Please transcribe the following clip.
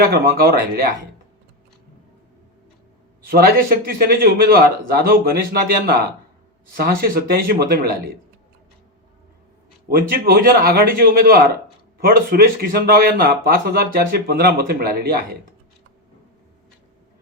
क्रमांकावर राहिलेले आहेत. स्वराज्य शक्ती सेनेचे उमेदवार जाधव गणेशनाथ यांना 687 मतं मिळाली. वंचित बहुजन आघाडीचे उमेदवार फड सुरेश किसनराव यांना 5415 मतं मिळालेली आहेत.